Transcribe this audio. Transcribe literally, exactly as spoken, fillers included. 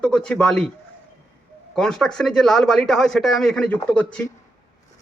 করছি বালি। কনস্ট্রাকশনে যে লাল বালিটা হয় সেটাই আমি এখানে যুক্ত করছি।